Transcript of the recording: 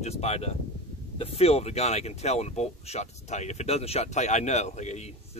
Just by the feel of the gun, I can tell when the bolt shuts tight. If it doesn't shut tight, I know. Like,